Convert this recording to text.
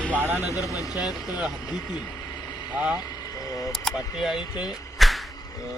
वाडा नगर पंचायत हद्दीतील हा पाटेआळी ते.